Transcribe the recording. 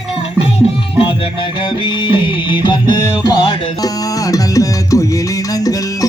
மதனகவி வந்து பாடுது. நல்ல குயிலினங்கள்.